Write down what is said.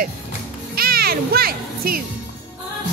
And 1, 2.